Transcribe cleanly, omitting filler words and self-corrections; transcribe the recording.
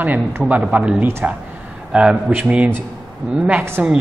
I'm talking about a liter, which means maximum.